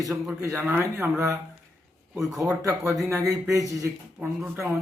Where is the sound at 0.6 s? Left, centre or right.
Right.